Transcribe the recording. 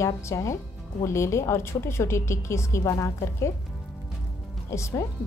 आप चाहें वो ले लें और छोटी छोटी टिक्की इसकी बना करके इसमें।